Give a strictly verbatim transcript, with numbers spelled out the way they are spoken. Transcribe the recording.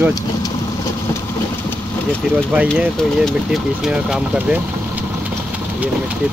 ये फिरोज भाई है, तो ये मिट्टी पीसने का काम कर रहे हैं। ये मिट्टी।